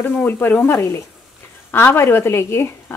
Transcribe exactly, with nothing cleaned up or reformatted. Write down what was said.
ഒരു നൂൽപ്പരുവം പറയില്ലേ, ആ പരുവത്തിലേക്ക്.